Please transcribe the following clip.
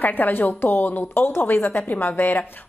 Cartela de outono ou talvez até primavera,